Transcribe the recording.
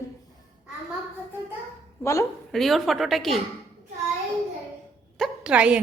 আমার ফটোটা। বলো, রিওর ফটোটা কি? ট্রায়াঙ্গেল। তা ট্রাইঅ্যাঙ্গেল।